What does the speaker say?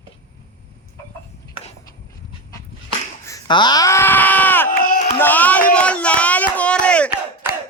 4 ball 4 4.